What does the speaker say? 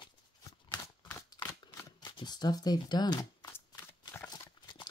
The stuff they've done.